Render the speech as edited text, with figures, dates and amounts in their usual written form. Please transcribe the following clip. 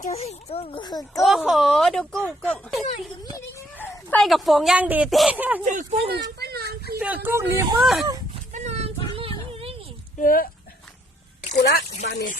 โอ้โห ดูกุ้ง กุ้ง ใส่กระโปรงอย่างดีติ ถือกุ้ง ถือกุ้งหนีบมือ เออ กูละ บาดนี้